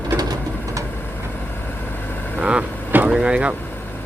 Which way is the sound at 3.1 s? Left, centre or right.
Centre.